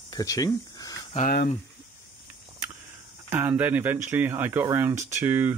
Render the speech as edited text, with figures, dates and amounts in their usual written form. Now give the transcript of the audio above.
Ka-ching. And then eventually I got round to